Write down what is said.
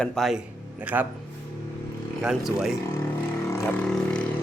กันไปนะครับ งานสวย นะครับ